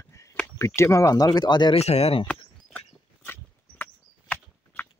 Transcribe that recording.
भिट्टेमा भन्दा अलिकति अँध्यारै छ यार यहाँ।